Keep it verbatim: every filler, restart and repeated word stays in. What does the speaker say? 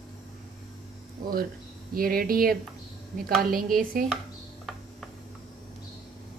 और ये रेडी है, निकाल लेंगे इसे।